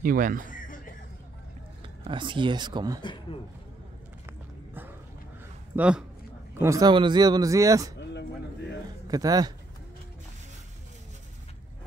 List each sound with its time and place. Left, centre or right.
0.0 s speech: right
0.5 s a sound: left
2.0 s speech: right
3.0 s a man's voice: left
5.8 s a man's voice: centre
6.6 s speech: centre
8.0 s a sound: left
9.0 s speech: centre